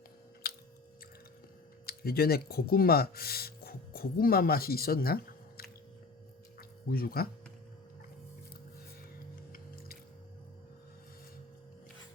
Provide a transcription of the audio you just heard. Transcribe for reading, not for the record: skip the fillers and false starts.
예전에 고구마 맛이 있었나? 우유가?